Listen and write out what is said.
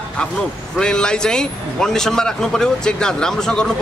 आफ्नो प्लेनलाई चाहिँ कन्डिसनमा राख्नु पर्यो, चेक जाँच राम्रोसँग गर्नु।